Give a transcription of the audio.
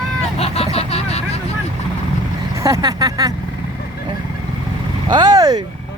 เอ้ย